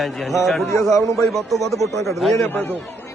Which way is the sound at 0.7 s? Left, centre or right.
Left.